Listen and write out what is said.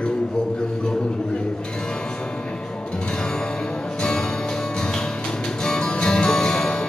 The old Bob Dylan God Knows Where.